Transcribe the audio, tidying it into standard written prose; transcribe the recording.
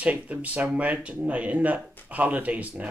Take them somewhere, didn't I? In the holidays now.